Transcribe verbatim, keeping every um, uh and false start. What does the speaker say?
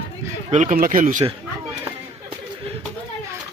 Welcome લખેલું છે.